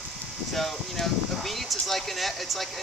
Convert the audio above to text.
So, you know, obedience is like an